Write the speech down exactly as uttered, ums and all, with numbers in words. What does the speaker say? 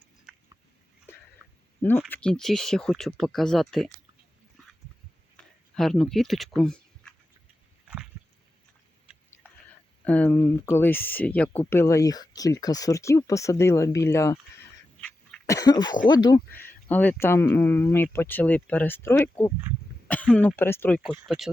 Ну, в кінці ще хочу показати гарну квіточку. Ем, колись я купила їх кілька сортів, посадила біля входу, але там ми почали перестройку. Ну, перестройку почали.